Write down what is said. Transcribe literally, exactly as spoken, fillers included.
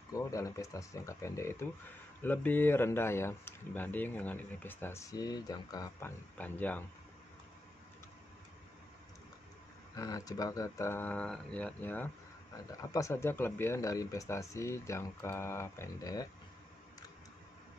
Dalam investasi jangka pendek itu lebih rendah ya dibanding dengan investasi jangka panjang. Nah, coba kita lihat ya, ada apa saja kelebihan dari investasi jangka pendek.